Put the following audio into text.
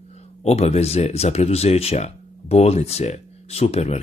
Obaveze za preduzeća, bolnice, supermarkete.